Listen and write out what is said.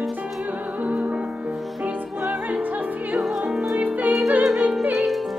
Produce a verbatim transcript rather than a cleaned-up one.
Too. These weren't a few of my favorite things.